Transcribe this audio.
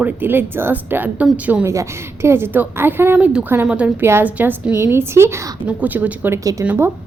করে দিলে জাস্ট একদম জমে যায়, ঠিক আছে। তো এখানে আমি দুখানা মতন পেঁয়াজ জাস্ট নিয়ে নিয়েছি, কুচি কুচি করে কেটে নেবো।